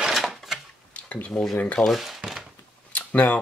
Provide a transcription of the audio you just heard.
Comes molded in color. Now,